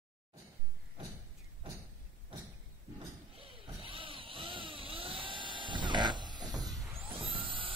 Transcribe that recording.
(no speech)